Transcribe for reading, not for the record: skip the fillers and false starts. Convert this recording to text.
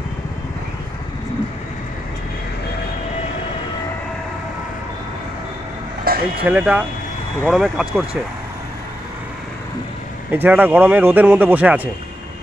এই ছেলেটা গরমে কাজ করছে, এই ছেলেটা গরমে রোদের মধ্যে বসে আছে।